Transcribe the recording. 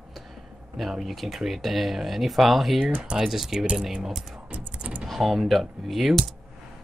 Now you can create any file here. I just give it a name of home.vue.